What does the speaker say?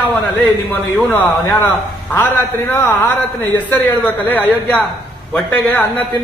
ಅವನಲ್ಲಿ ನಿಮ್ಮನ್ನು ಇವನು ಯಾರ ಆರಾತ್ರಿನೋ ಆರಾತ್ರಿನ ಹೆಸರು ಹೇಳ್ಬೇಕಲ್ಲೇ ಅಯೋಗ್ಯ. ಹೊಟ್ಟೆಗೆ ಅನ್ನ ತಿನ್.